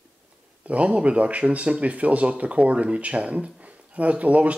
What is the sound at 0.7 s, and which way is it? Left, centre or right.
Speech, right.